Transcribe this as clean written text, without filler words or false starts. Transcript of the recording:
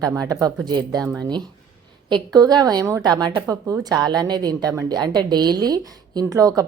టమాటా పప్పు చేద్దామని. ఎక్కువగా మేము టమాటా పప్పు చాలానే తింటామండి. అంటే డైలీ ఇంట్లో ఒక